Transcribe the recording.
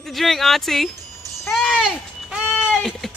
The drink, Auntie. Hey, hey.